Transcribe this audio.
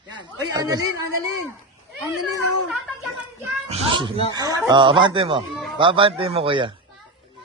Yan. Uy, Annalyn, Annalyn! Annalyn, oh! Oh, abante mo. Babante mo, kuya.